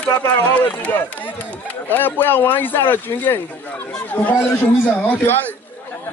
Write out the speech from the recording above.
Papa always do that. Boy, I want you start drinking. Congratulations, Wiza. Okay.